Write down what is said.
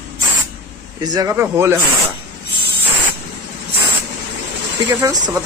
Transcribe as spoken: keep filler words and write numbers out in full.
इस जगह पे होल है हमारा, ठीक है फ्रेंड्स। तो।